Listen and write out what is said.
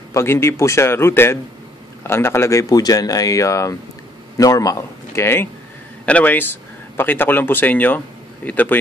Pag hindi po siya rooted, ang nakalagay po dyan ay normal. Okay? Anyways, pakita ko lang po sa inyo. Ito po.